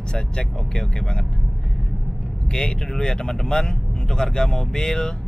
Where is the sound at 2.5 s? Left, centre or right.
Centre.